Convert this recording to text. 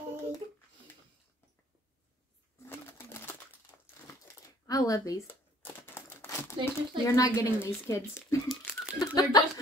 I love these. They just like You're not getting these, kids. They're just